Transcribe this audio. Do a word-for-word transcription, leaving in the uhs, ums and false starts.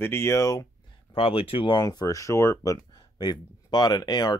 Video, probably too long for a short, but we've bought an A R.